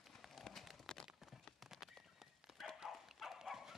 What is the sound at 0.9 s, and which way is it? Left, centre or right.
Clip-clop, left.